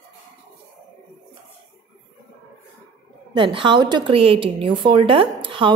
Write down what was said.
Then how to create a new folder, how